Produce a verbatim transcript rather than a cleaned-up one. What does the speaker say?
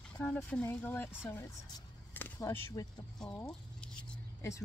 Kind of finagle it so it's flush with the pole. It's